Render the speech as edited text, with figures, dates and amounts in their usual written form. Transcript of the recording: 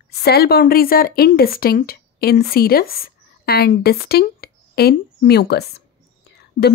Cell boundaries are indistinct in serous and distinct in mucus. The